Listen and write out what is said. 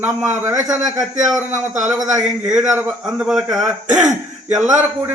ನಮ್ಮ ರಮೇಶನ ಕತ್ತಿ ಅವರು ನಮ್ಮ ತಾಲೂಕದಾಗ ಹಿಂಗೆ ಹೇಳಿದಾರ ಅಂದ ಬಳಿಕ ಎಲ್ಲರೂ ಕೂಡಿ.